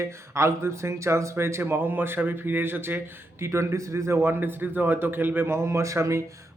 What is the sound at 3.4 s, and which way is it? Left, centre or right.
A man's voice, right.